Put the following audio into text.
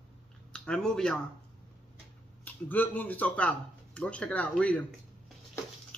That movie, y'all. Good movie so far. Go check it out. Read it.